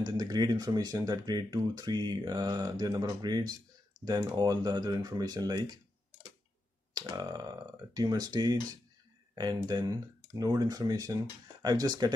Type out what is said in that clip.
Then the grade information, that grade 2, 3, their number of grades, then all the other information like tumor stage, and then node information. I've just